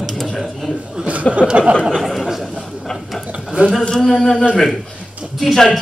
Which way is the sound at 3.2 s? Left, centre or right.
Right.